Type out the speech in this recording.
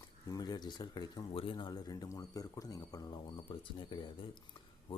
Immediate result கிடைக்கும். ஒரே நாளில் 2-3 பேர் கூட நீங்கள் பண்ணலாம், ஒன்றும் பிரச்சனையே கிடையாது.